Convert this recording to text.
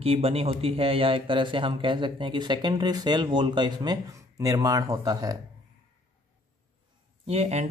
की बनी होती है, या एक तरह से हम कह सकते हैं कि secondary cell wall का इसमें निर्माण होता है। ये।